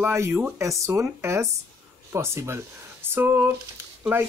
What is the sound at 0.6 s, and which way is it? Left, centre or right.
Speech, right.